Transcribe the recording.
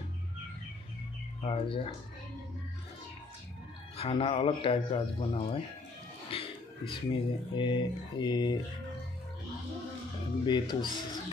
आज खाना अलग टाइप का आज बना हुआ है। इसमें ये बेतुस।